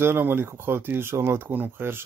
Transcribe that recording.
السلام عليكم خوتي، ان شاء الله تكونوا بخير.